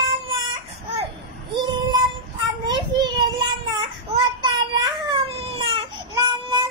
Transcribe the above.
ইল্লাম তাগফির লানা ওয়া তারহামনা।